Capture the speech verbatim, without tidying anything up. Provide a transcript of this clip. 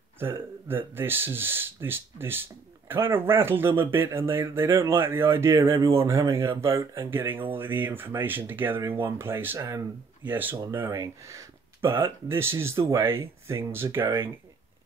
That that this is this this kind of rattled them a bit, and they, they don't like the idea of everyone having a vote and getting all of the information together in one place and yes or knowing. But this is the way things are going.